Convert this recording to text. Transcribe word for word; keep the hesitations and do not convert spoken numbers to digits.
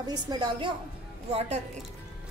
अभी इसमें डाल रही हूँ वाटर।